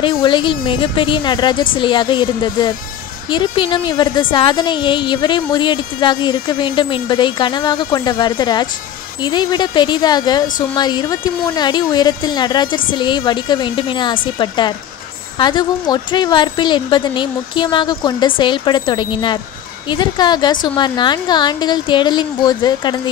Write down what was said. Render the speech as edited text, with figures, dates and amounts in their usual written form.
உலகில் மிகப்பெரிய நடராஜர் சிலையாக இருந்தது. இருப்பினும் இவரது சாதனையை இவரே முறியடித்ததாக இருக்க வேண்டும் என்பதை கனவாக கொண்ட வரதராஜ் இதைவிட பெரிதாக சுமார் 23 அடி உயரத்தில் நடராஜர் சிலையை வடிக்க வேண்டும் என ஆசைப்பட்டார். அதுவும் ஒற்றை வார்ப்பில் என்பதனை முக்கியமாக கொண்டு செயல்படத் தொடங்கினார். இதற்காக சுமார் 4 ஆண்டுகள் தேடலின் போது கடந்த